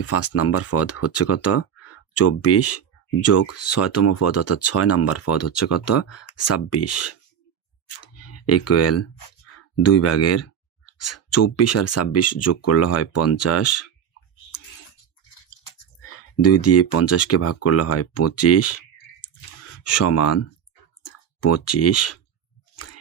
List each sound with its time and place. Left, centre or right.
0.0 s speech: left
8.0 s a sound: left
9.8 s speech: left
16.0 s speech: left
21.0 s clicking: left